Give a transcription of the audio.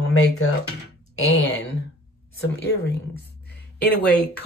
Makeup and some earrings. Anyway,